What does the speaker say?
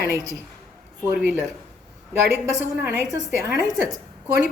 आणायची, four wheeler गाडीत बसवून आणायचंच, ते आणायचंच. कोणी.